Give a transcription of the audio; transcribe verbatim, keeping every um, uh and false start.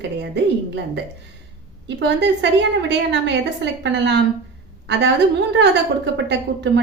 கிடையாது, இங்கிலாந்து. இப்போ வந்து சரியான விடையை நாம எதை செலக்ட் பண்ணலாம்? அதாவது மூன்றாவதாக கொடுக்கப்பட்ட கூற்று.